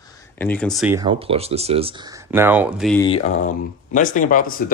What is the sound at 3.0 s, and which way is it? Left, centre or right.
Speech, centre.